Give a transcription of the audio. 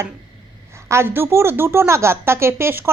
আজ দুপুর 2টো নাগাদ তাকে পেশ।